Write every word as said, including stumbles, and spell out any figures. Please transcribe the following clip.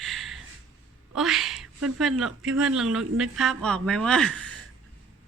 โอ้ย เพื่อนๆพี่เพื่อนลองนึกภาพออกไหมว่า